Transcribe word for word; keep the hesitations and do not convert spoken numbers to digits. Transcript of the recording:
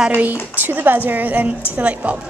Battery to the buzzer, then to the light bulb.